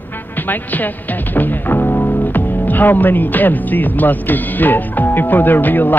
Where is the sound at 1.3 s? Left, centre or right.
Left.